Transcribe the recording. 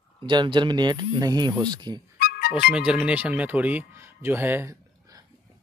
Germinate नहीं हो सकी, उसमें जर्मिनेशन में थोड़ी जो है।